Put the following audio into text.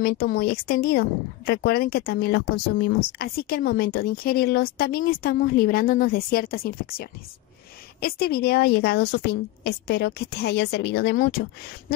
Muy extendido. Recuerden que también los consumimos, así que al momento de ingerirlos también estamos librándonos de ciertas infecciones. Este video ha llegado a su fin, espero que te haya servido de mucho. No